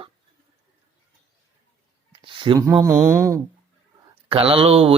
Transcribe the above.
సింహము కలలో.